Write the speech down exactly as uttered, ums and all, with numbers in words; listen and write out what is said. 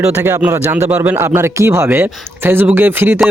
Video থেকে আপনারা জানতে পারবেন আপনারা কিভাবে ফেসবুকে ফ্রিতে।